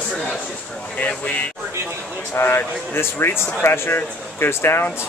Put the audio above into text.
And this reads the pressure, goes down.